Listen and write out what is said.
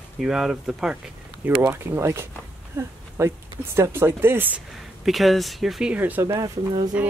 You out of the park. You were walking like steps like this because your feet hurt so bad from those little.